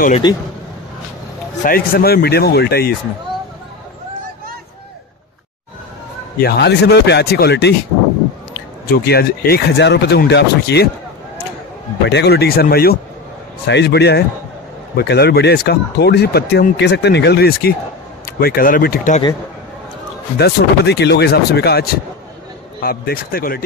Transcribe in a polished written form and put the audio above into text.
Quality size किसान भाई medium और गोल्टा ही है इसमें। यहाँ देखिए भाई प्याज की क्वालिटी जो कि आज 1000 रुपये तक उनके आपसे की है। बढ़िया क्वालिटी किसान भाइयों, साइज बढ़िया है भाई, कलर भी बढ़िया है इसका। थोड़ी सी पत्ती हम कह सकते हैं निकल रही है इसकी, भाई कलर अभी ठीक ठाक है। 10 रुपये प्रति किलो के हिसाब से बिका आज, आप देख सकते हैं क्वालिटी।